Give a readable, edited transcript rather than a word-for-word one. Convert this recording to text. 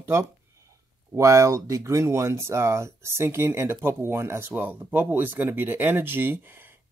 Up, while the green ones are sinking, and the purple one as well. The purple is going to be the energy.